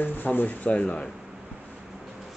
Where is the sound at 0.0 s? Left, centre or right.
Left.